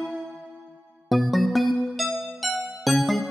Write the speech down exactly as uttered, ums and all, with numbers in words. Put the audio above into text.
(no speech)